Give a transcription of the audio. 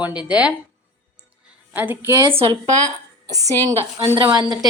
ತೊಗೊಂಡಿದ್ದೆ. ಅದಕ್ಕೆ ಸ್ವಲ್ಪ ಶೇಂಗಾ, ಅಂದರೆ 1.